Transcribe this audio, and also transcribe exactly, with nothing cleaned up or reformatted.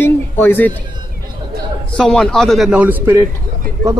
Or is it someone other than the Holy Spirit?